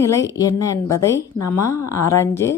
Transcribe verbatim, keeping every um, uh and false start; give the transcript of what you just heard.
நிலை என்ன என்பதை நாம் ஆராய்ஞ்சு.